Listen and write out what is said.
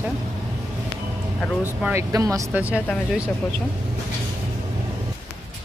આ રોઝ પણ એકદમ મસ્ત છે, તમે જોઈ શકો છો.